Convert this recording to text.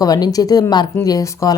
ఒక 1 ఇంచ్ అయితే మార్కింగ్ చేసుకోవాలి.